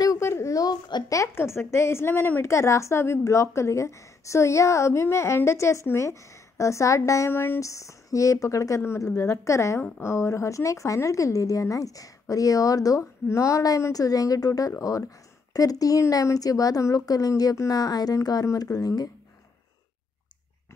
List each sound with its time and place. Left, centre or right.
0.2 s a sound: left
0.6 s a child's voice: left
1.3 s a woman's voice: left
2.4 s a woman's voice: left
7.2 s speech: left
7.6 s a woman's voice: left
8.8 s a woman's voice: left